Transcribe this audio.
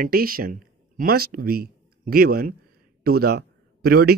Must be given to the periodic.